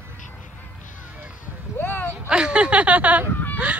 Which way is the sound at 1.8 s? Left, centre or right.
Left.